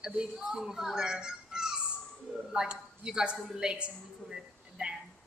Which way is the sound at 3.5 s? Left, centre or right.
Centre.